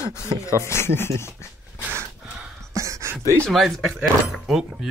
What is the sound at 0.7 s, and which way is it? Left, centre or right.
Speech, left.